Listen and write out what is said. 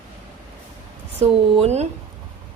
0